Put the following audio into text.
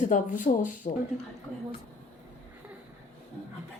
나 무서웠어. 갈 거야. 아빠.